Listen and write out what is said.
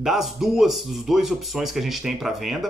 Das duas opções que a gente tem para venda.